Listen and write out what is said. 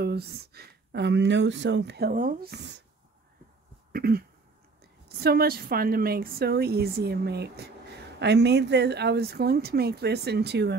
Those NoSew pillows. So much fun to make, so easy to make. I made this, I was going to make this into a